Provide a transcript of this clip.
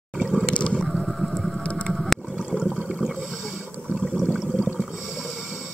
(no speech)